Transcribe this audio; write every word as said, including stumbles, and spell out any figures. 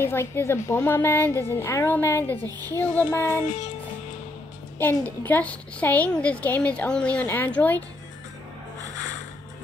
Like there's a Bomberman, there's an Arrow Man, there's a Shield Man. And just saying, this game is only on Android.